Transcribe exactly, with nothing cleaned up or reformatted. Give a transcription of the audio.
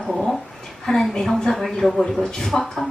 하나님의 형상을 잃어버리고 추악한.